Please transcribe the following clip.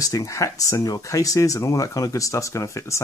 Existing hats and your cases and all that kind of good stuff's going to fit the same.